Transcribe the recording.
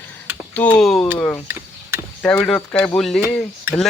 तू त्या व्हिडिओत काय बोलली?